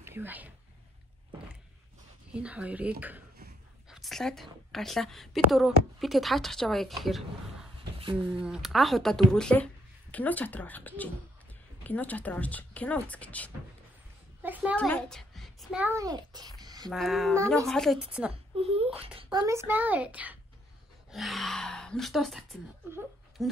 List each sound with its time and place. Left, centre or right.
0.0 s a woman's voice: centre
2.3 s speech: centre
3.9 s speech: centre
8.0 s speech: centre
8.4 s a child's voice: centre
16.9 s speech: centre
18.3 s speech: centre